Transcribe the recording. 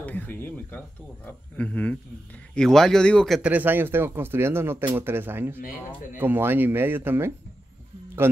Sí, mi casa estuvo rápido. Igual yo digo que 3 años tengo construyendo, no tengo 3 años. Menos tenés. Como año y medio también.